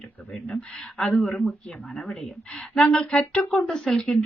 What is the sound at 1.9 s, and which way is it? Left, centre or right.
Speech, centre.